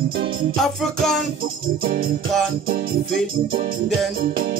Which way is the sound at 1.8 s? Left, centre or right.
Right.